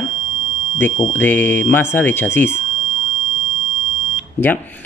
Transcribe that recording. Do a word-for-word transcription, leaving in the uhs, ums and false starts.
De, de masa de chasis. ¿Ya?